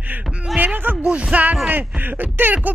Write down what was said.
मेरे का गुस्सा आ रहा है तेरे को।